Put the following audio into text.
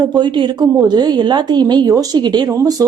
போயிட்டு இருக்கும்போது எல்லாத்தையுமே யோசிச்சுக்கிட்டே ரொம்ப.